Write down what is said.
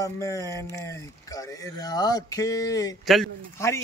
मैंने कर राखे। चल। हरी।